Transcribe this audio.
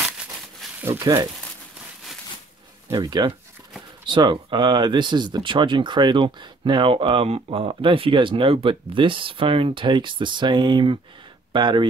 Okay, there we go. So this is the charging cradle. Now, I don't know if you guys know, but this phone takes the same battery.